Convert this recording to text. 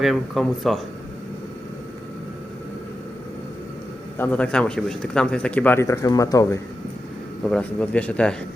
Powiem komu co. Tam to tak samo się błyszczy, tylko tam to jest taki bardziej trochę matowy. Dobra, sobie odwieszę te.